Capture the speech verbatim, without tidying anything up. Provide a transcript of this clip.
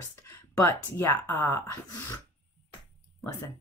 But yeah, uh, listen.